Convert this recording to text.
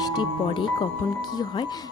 বৃষ্টি পড়ে, কখন কি হয়।